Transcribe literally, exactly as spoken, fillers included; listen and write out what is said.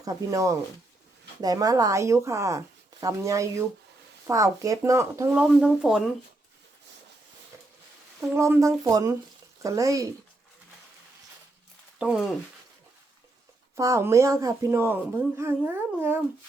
ค่ะพี่น้อง ได้มาหลายอยู่ค่ะกำใหญ่อยู่ฝ้าวเก็บเนาะทั้งลมทั้งฝน ทั้งลมทั้งฝนก็เลย ต้อง ฝ้าวเมื่อค่ะพี่น้องเบิ่งค่ะงามงาม